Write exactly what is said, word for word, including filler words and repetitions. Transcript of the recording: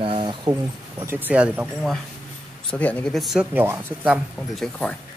Khung của chiếc xe thì nó cũng xuất hiện những cái vết xước nhỏ, xước răm không thể tránh khỏi.